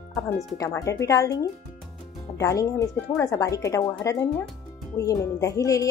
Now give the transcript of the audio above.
अब हम इसमें टमाटर भी डाल देंगे। अब डालेंगे हम इसमें थोड़ा सा बारीक कटा हुआ हरा धनिया। और ये मैंने दही ले लिया।